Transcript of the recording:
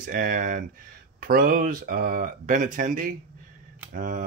And pros, Benintendi.